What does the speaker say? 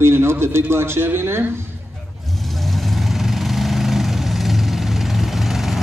Cleaning out the big black Chevy in there.